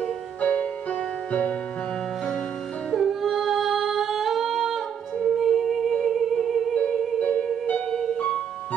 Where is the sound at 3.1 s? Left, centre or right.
Centre.